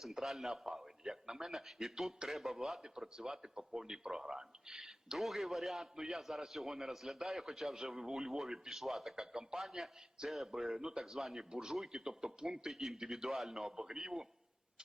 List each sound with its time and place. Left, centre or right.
0.0 s a man's voice: centre
5.1 s a man's voice: centre
11.5 s speech: centre